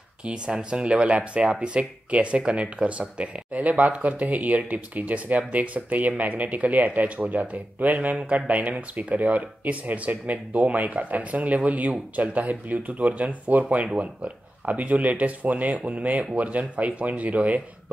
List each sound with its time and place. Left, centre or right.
0.2 s speech: centre